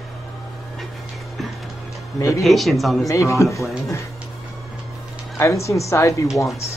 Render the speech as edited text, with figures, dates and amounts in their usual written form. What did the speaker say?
Maybe the patience on this Piranha Plant. I haven't seen side B once.